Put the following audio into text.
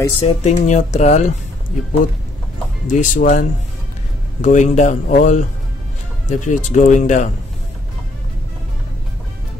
By setting neutral, you put this one going down, all the switch going down.